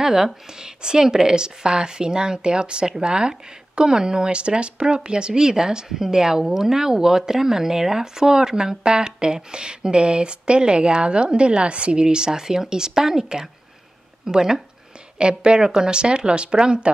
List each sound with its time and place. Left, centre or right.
0.0 s speech: centre